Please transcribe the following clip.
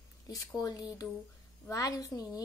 Escolhido vários meninos.